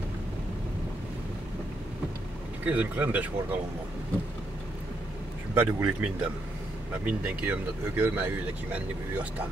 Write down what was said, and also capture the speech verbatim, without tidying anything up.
Képzeljük, rendes forgalom van. És bedugul itt minden. Mert mindenki jön az ögör, mert ő neki menni, ő aztán.